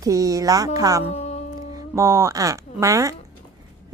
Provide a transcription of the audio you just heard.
ทีละคำ มอะมะ